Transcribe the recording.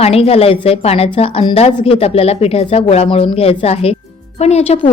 पाणी घालायचंय. पाण्याचा अंदाज घेत आपल्याला पिठाचा गोळा मळून घ्यायचा आहे. पण याच्या